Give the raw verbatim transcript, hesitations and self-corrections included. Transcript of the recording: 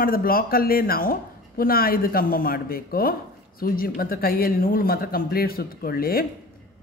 ಮಾಡಿದ ಬ್ಲಾಕಲ್ಲೇ ನಾವು ಪುನಃ ಐದು ಕಂಬ ಮಾಡಬೇಕು. ಸೂಜಿ ಮತ್ತು ಕೈಯಲ್ಲಿ ನೂಲು ಮಾತ್ರ ಕಂಪ್ಲೀಟ್ ಸುತ್ತಕೊಳ್ಳಿ.